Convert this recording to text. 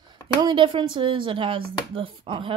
The only difference is it has the